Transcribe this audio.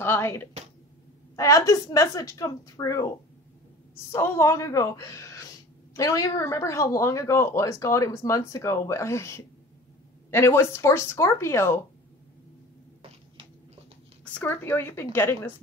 I had this message come through so long ago. I don't even remember how long ago it was. God, it was months ago, but and it was for Scorpio. Scorpio, you've been getting this